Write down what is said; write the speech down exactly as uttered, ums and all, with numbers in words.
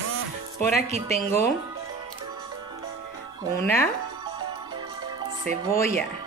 Por aquí tengo una cebolla.